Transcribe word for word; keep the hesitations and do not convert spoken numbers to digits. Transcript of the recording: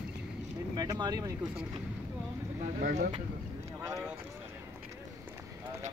Madam आ रही है, मैं निकल। मैडम।